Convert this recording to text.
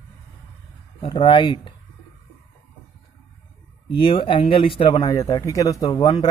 Right, ये angle इस तरह बनाया जाता है, ठीक है दोस्तों। 1।